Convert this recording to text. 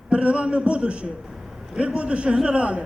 Перед вами будущее. Ви будущі генерали.